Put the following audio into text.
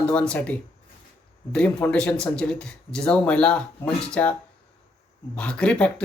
बांधवांसाठी dream foundation संचलित जिजाऊ महिला मंचच्या भाकरी फॅक्टरी.